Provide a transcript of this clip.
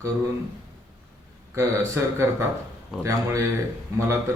करून सर करतात. त्यामुळे मला तर.